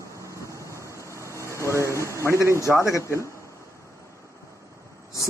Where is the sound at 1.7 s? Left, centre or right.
Right.